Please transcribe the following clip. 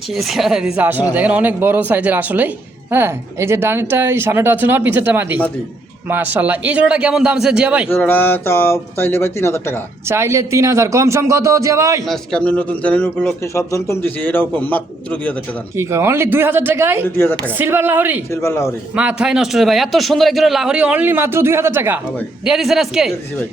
দিছে আসলে দেখেন অনেক বড় সাইজের আসলেই। হ্যাঁ, এই যে ডানেরটা, এই সামনেটা হচ্ছে নর, পিছেরটা মাদি। মাদি। মাশাআল্লাহ, এই জোড়াটা কেমন দাম আছে জিয়া ভাই? জোড়াটা চাইলে ভাই 3000 টাকা। চাইলে 3000, কম সম কত জিয়া ভাই? আজকে আপনি নতুন চ্যানেল উপলক্ষে সব জন কম দিছি, এটাও কম, মাত্র 2000 টাকা। কি কয়, অনলি 2000 টাকায়? 2000 টাকা। সিলভার লাহোরি। সিলভার লাহোরি। মাথায় নষ্ট রে ভাই, এত সুন্দর এক জোড়া লাহোরি অনলি মাত্র 2000 টাকা। হ্যাঁ ভাই। দিয়ে দিছেন আজকে? দিয়ে দিছি ভাই।